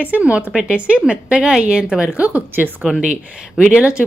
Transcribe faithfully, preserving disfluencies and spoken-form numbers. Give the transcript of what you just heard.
మూత పెట్టేసి మెత్తగా అయ్యేంత వరకు కుక్ చేసుకోండి. వీడియోలో.